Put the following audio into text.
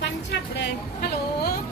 ฟันฉับเลย ฮัลโหล